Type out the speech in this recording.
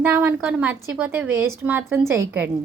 అనుకొని మర్చిపోతే వేస్ట్ మాత్రం చేయకండి.